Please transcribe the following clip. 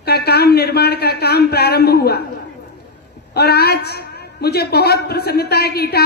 का काम, निर्माण का काम प्रारंभ हुआ। और आज मुझे बहुत प्रसन्नता है कि।